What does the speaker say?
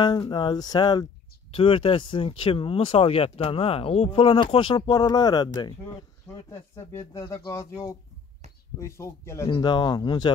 Sal 4 etsin kim misol gapdan ha. U pulini qo'shilib boraveradi. 4 etse bu yerda gaz yo'q. Uy soğuk keladi. Endi uncha.